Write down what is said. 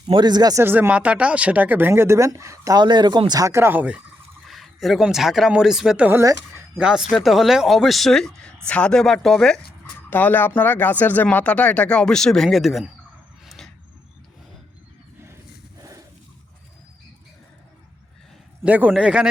মরিচ গাছের যে মাথাটা সেটাকে ভেঙে দেবেন, তাহলে এরকম ঝাঁকড়া হবে। এরকম ঝাঁকড়া মরিচ পেতে হলে, গাছ পেতে হলে অবশ্যই ছাদে বা টবে, তাহলে আপনারা গাছের যে মাথাটা এটাকে অবশ্যই ভেঙে দিবেন। দেখুন এখানে।